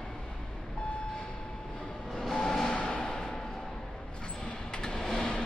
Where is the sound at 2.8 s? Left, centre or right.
Left.